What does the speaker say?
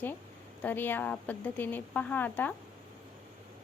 तर या पद्धतीने पहा आता.